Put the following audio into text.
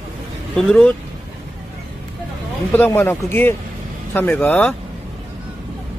손으로 손바닥만한 크기 참외가.